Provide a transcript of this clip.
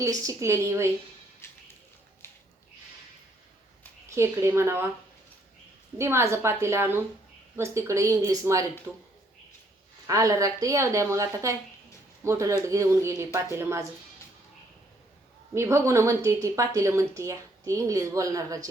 English शिकलेली वय खेकडे म्हणावा. दे माझं पातेलं आणून, बस तिकडे इंग्लिश मारीत तू. आला रागतं येऊ द्या मग आता काय. मोठं लट घेऊन गेली पातेलं माझं. मी बघून म्हणते ती पातेलं म्हणते या ती इंग्लिश बोलणाराची.